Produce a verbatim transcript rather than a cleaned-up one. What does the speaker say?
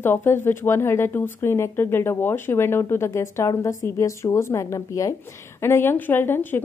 Office, which won her the two Screen Actors Guild Awards. She went on to the guest star on the C B S shows Magnum P I and A Young Sheldon. She